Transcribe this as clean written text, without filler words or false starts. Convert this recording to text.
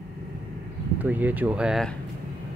तो ये जो है।